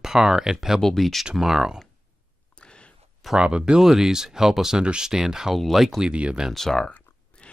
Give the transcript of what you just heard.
Par at Pebble Beach tomorrow. Probabilities help us understand how likely the events are.